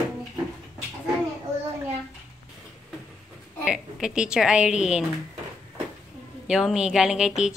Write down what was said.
Asan yung ulo niya? Kay Teacher Irene. Yomi, galing kay Teacher.